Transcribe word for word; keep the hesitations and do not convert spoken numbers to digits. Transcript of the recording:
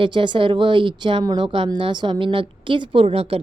त्याच्या सर्व इच्छा मनोकामना स्वामी नक्कीच पूर्ण करतात.